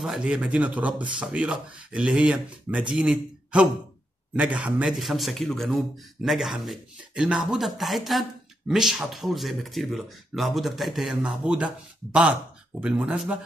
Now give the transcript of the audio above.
اللي هي مدينة الرب الصغيرة، اللي هي مدينة هو نجع حمادي، 5 كيلو جنوب نجع حمادي. المعبودة بتاعتها مش حتحور زي ما كتير بيقولوا، المعبودة بتاعتها هي المعبودة بات. وبالمناسبة.